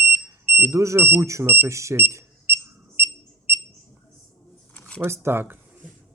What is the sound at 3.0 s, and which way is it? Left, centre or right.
Smoke detector, left.